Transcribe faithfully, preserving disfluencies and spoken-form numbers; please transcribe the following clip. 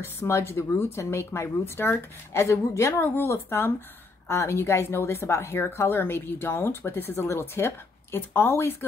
Smudge the roots and make my roots dark. As a general rule of thumb, um, and you guys know this about hair color, or maybe you don't, but this is a little tip. It's always good.